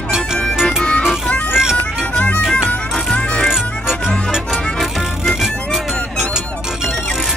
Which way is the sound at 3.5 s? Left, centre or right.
Centre.